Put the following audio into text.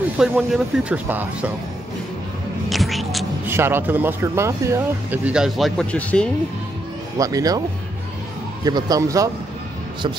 We played one game of Future Spa, so shout out to the Mustard Mafia. If you guys like what you've seen, let me know. Give a thumbs up. Subscribe.